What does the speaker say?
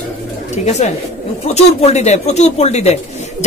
ঠিক আছে? প্রচুর পোল্ট্রি দেয়, প্রচুর পোল্ট্রি দেয়।